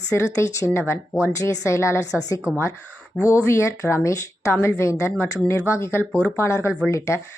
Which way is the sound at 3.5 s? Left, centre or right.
Left.